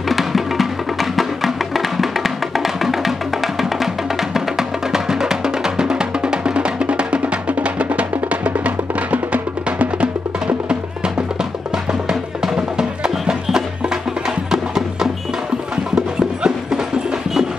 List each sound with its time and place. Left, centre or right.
0.1 s music: centre; by 10.0 s right
12.7 s music: centre